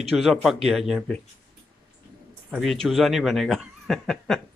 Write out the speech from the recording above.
चूज़ा पक गया यहाँ पे, अब ये चूज़ा नहीं बनेगा।